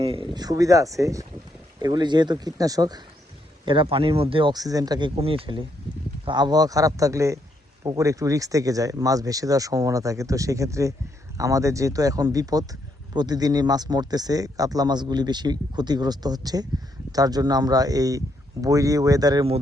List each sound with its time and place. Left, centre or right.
0.0 s speech: centre